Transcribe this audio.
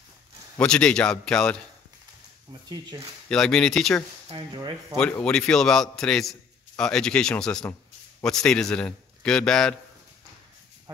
What's your day job, Khaled? I'm a teacher. You like being a teacher? I enjoy it. What do you feel about today's educational system? What state is it in? Good, bad?